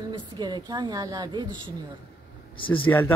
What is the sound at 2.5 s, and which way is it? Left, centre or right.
Speech, left.